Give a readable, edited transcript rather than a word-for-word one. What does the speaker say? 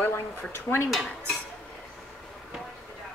Boiling for 20 minutes.